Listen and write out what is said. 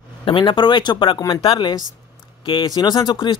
También aprovecho para comentarles que si no se han suscrito